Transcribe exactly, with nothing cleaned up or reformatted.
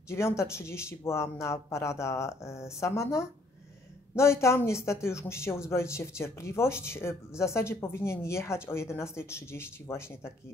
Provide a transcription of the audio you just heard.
Dziewiąta trzydzieści byłam na Parada e, Samana. No i tam niestety już musicie uzbroić się w cierpliwość. W zasadzie powinien jechać o jedenastej trzydzieści właśnie taki.